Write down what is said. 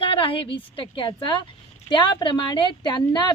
आहे 20 टक्क्याचा, त्याप्रमाणे त्यांना.